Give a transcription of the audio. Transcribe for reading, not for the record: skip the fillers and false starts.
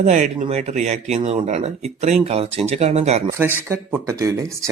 അത് അയഡിനുമായിട്ട് റിയാക്ട് ചെയ്യുന്നത് കൊണ്ടാണ് ഇത്രയും കളർ ചേഞ്ച് കാണാൻ കാരണം. Fresh cut പൊട്ടറ്റോയിലെ